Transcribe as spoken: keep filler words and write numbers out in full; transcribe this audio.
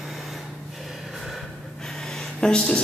Nice design.